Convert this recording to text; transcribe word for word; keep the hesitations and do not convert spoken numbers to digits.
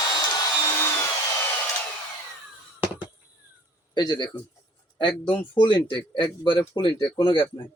এই যে দেখুন, একদম ফুল ইনটেক, একবারে ফুল ইনটেক, কোনো গ্যাপ নাই।